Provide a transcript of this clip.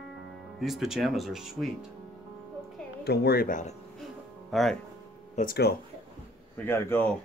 These pajamas are sweet. Okay. Don't worry about it. All right, let's go. We gotta go.